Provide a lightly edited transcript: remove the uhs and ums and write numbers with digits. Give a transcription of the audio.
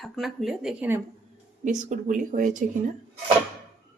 ঢাকনা খুলে দেখে নেব বিস্কুটগুলি হয়েছে কিনা।